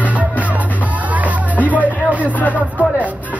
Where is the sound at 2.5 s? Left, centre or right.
Right.